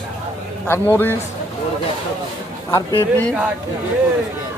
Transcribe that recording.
আর মরিচ আর পেঁপি।